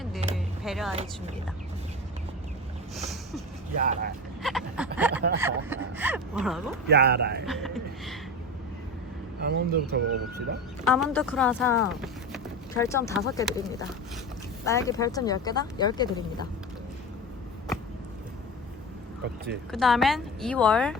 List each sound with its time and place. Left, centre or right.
0.3 s a sound: centre
2.9 s a sound: centre
3.8 s speech: right
4.4 s speech: centre
4.9 s a sound: centre
5.4 s speech: centre
6.9 s speech: right
7.4 s speech: centre
9.4 s speech: right
10.8 s speech: centre
19.7 s speech: centre